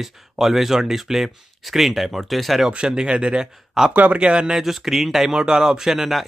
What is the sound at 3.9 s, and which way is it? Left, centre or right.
Speech, right.